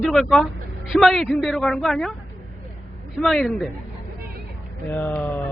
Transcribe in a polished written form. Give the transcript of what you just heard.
어디로 갈까? 희망의 등대로 가는 거 아니야? 희망의 등대. 이야.